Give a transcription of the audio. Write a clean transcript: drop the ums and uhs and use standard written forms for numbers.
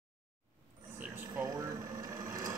So there's forward.